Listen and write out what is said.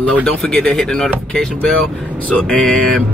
Don't forget to hit the notification bell. So, and